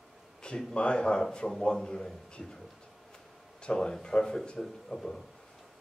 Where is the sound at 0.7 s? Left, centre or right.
Left.